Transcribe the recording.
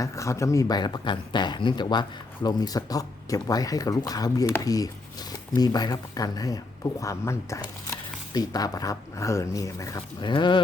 เขาจะมีใบรับประกันแต่เนื่องจากว่าเรามีสต็อกเก็บไว้ให้กับลูกค้า VIP มีใบรับประกันให้เพื่อความมั่นใจ ตีตาประทับเออนี่เห็นไหมครับเอ